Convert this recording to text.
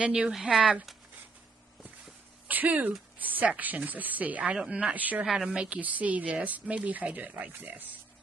Then you have two sections. Let's see. I'm not sure how to make you see this. Maybe if I do it like this.